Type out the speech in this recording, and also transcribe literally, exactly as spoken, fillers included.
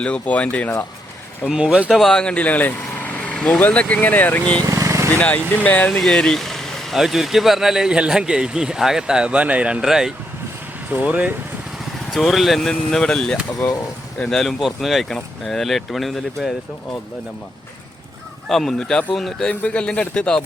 Point ചെയ്യണതാ. മുകളിലത്തെ ഭാഗം കണ്ടില്ല നിങ്ങളെ? മുകളിലൊക്കെ ഇങ്ങനെ ഇറങ്ങി, പിന്നെ അതിന്റെ മേലിന്ന് കയറി. അത് ചുരുക്കി പറഞ്ഞാൽ എല്ലാം കഴിഞ്ഞ് ആകെ തഹബാനായി, രണ്ടരായി. ചോറ് ചോറില്ല ഇന്ന്, ഇന്ന് ഇവിടെ ഇല്ല. അപ്പോൾ എന്തായാലും പുറത്തുനിന്ന് കഴിക്കണം. ഏതായാലും എട്ട് മണി മുതൽ ഇപ്പോൾ ഏകദേശം, ഓ അമ്മ, ആ മുന്നൂറ്റാപ്പത് മുന്നൂറ്റമ്പത് കല്ലിന്റെ അടുത്ത്.